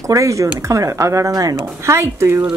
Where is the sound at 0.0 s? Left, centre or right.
Right.